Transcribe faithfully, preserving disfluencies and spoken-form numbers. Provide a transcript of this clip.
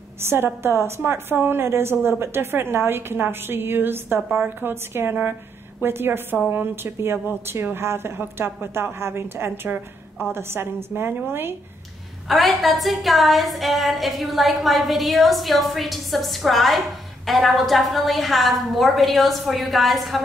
Set up the smartphone, it is a little bit different. Now you can actually use the barcode scanner with your phone to be able to have it hooked up without having to enter all the settings manually. All right, that's it guys, and if you like my videos, feel free to subscribe, and I will definitely have more videos for you guys coming.